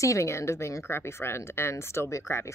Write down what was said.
Receiving end of being a crappy friend and still be a crappy